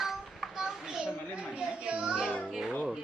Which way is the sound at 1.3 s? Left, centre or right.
Right.